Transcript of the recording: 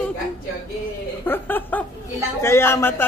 Kaya mata.